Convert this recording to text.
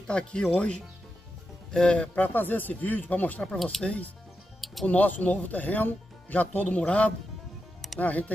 Está aqui hoje para fazer esse vídeo, para mostrar para vocês o nosso novo terreno, já todo murado, né? A gente